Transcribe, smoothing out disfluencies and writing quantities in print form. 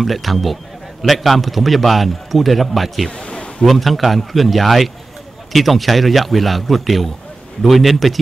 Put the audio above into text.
และทางบก และการปฐมพยาบาลผู้ได้รับบาดเจ็บ รวมทั้งการเคลื่อนย้าย ที่ต้องใช้ระยะเวลารวดเร็ว โดยเน้นไปที่